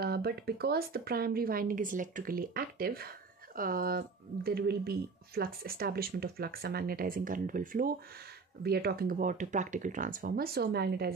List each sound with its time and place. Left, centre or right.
0.0 s speech: right